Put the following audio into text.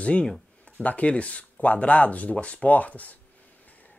Daqueles quadrados, duas portas.